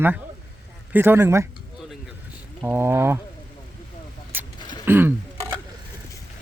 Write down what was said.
นะ พี่โทรหนึ่งไหม ตัวหนึ่งครับ อ๋อ